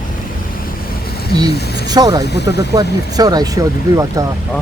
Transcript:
I wczoraj, bo to dokładnie wczoraj się odbyła ta